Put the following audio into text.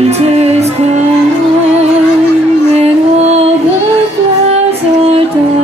Winter's gone and all the flowers are